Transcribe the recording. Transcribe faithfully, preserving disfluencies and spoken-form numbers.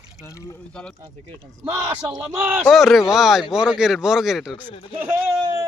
মাশাআল্লাহ মাশাআল্লাহ। ওরে ভাই, বড় ক্যারেট, বড় ক্যারেট উঠছে।